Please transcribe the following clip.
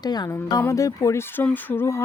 আনন্দ। আমাদের পরিশ্রম শুরু।